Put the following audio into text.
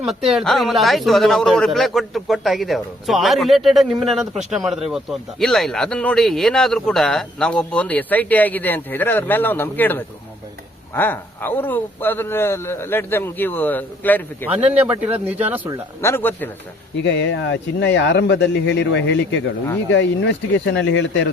ಮತ್ತೆ ಹೇಳ್ತಾರೆ ಇಲ್ಲ, ಅದು ಸುಳ್ಳು ಆಯ್ತು, ಅದನ್ನ ಅವರು ಅಂತ ಹೇಳ್ತಾರೆ. ರಿಪ್ಲೈ ಕೊಟ್ಟಾಗಿದೆ ಅವರು. ಸೊ ಆ ರಿಲೇಟೆಡ್ ಆಗಿ ನಿಮ್ಮನ್ನ ಏನಾದ್ರು ಪ್ರಶ್ನೆ ಮಾಡಿದ್ರೆ ಇವತ್ತು ಅಂತ? ಇಲ್ಲ, ಅದನ್ನ ನೋಡಿ, ಏನಾದ್ರೂ ಕೂಡ ನಾವು ಒಬ್ಬ ಒಂದು SIT ಆಗಿದೆ ಅಂತ ಹೇಳಿದ್ರೆ ಅದ್ರ ಮೇಲೆ ನಾವು ನಂಬಿಕೆ ಇಡಬೇಕು. ಅವರು ಅದ್ರ let them give clarification. Ananya Bhat ಇರೋದು ನಿಜಾನ ಸುಳ್ಳ? ನನಗೆ ಗೊತ್ತಿಲ್ಲ ಸರ್. ಈಗ ಚಿನ್ನಯ್ಯ ಆರಂಭದಲ್ಲಿ ಹೇಳಿರುವ ಹೇಳಿಕೆಗಳು ಈಗ ಇನ್ವೆಸ್ಟಿಗೇಷನ್ ಅಲ್ಲಿ ಹೇಳ್ತಾ ಇರೋದು.